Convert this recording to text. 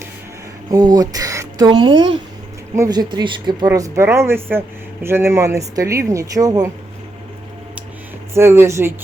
От, тому ми вже трішки порозбиралися, вже нема ні столів, нічого. Це лежить.